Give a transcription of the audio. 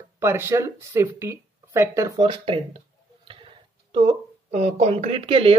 Partial safety factor for strength. तो concrete के लिए।